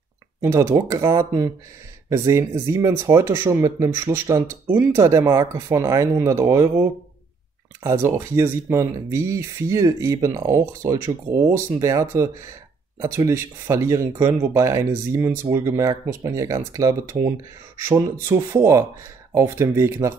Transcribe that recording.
unter Druck geraten. Wir sehen Siemens heute schon mit einem Schlussstand unter der Marke von 100 Euro. Also auch hier sieht man, wie viel eben auch solche großen Werte natürlich verlieren können, wobei eine Siemens wohlgemerkt, muss man hier ganz klar betonen, schon zuvor auf dem Weg nach